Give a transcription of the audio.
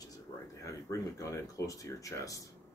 Is it right? They have you bring the gun in close to your chest.